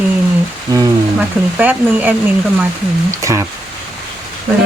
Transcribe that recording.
นี่ อืม มาถึงแป๊บนึงแอดมินก็มาถึง ครับ เลย